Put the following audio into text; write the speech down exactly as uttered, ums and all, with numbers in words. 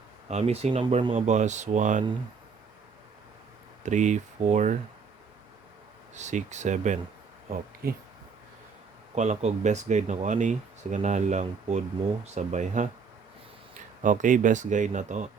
Uh, missing number mga boss, one, three, four, six, seven. Okay. Kuha lang ko best guide na ko ani. Sa ganahan lang pod mo sabay ha. Okay, best guide na to.